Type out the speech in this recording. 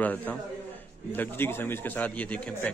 देता हूँ लग्जरी किस्म की। इसके साथ ये देखें।